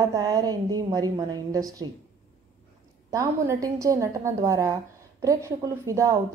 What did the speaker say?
తయారైంది మరి మన ఇండస్ట్రీ. తాము నటించే నటన ద్వారా ప్రేక్షకులు ఫిదా అవుతూ.